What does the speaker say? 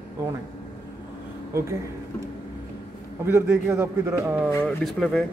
On है। Okay, अब इधर देखिएगा तो आपको इधर डिस्प्ले पे।